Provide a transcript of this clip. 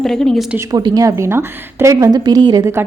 பிறகு நீங்கள் ஸ்டிச் போட்டிங்க அப்படின்னா த்ரெட் வந்து பிரிகிறது, கட்.